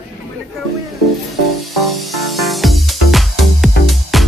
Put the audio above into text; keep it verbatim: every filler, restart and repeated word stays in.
I'm gonna go in.